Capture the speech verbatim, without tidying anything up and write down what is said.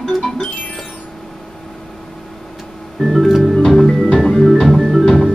(no speech)